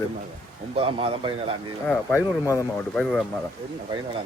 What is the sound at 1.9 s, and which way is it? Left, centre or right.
Speech, centre.